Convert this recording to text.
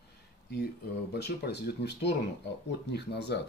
И большой палец идет не в сторону, а от них назад.